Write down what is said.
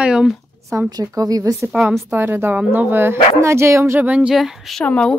Samczykowi wysypałam stare, dałam nowe, z nadzieją, że będzie szamał.